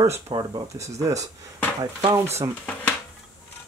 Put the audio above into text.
First part about this is this. I found some